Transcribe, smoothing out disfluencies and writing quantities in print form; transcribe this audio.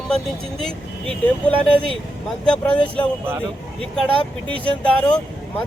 సంబంధించింది. ఈ టెంపుల్ అనేది మధ్యప్రదేశ్ లో ఉంటుంది. ఇక్కడ పిటిషన్ దారు.